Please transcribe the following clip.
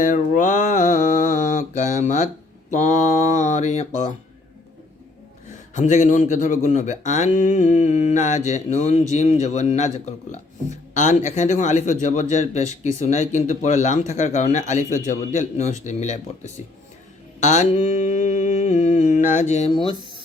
আদরাকা মাত-তারিক। হামজাকে নুনকে ধরবে, গুণ হবে। আন না যে নুন জিম জবর না যে কলকলা আন। এখানে দেখুন আলিফের জবর জের পেশ কিছু নাই, কিন্তু পরে লাম থাকার কারণে আলিফের জবর দিয়ে নুন সাথে মিলাই পড়তেছি। আন নাজমুস।